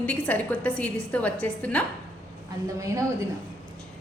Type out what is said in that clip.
ముందుకి సరికొత్త సిరీస్తో వచ్చేస్తున్నాం. అందమైన వదిన.